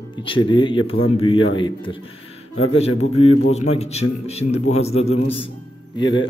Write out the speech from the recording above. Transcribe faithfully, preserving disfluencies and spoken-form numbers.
İçeriği yapılan büyüye aittir. Arkadaşlar bu büyüyü bozmak için şimdi bu hazırladığımız yere